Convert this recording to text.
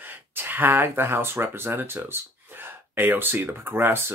Tag the House representatives, AOC, the progressives.